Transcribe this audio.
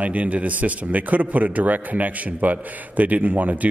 Into the system. They could have put a direct connection, but they didn't want to do